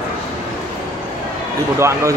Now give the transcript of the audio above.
Đi một đoạn thôi.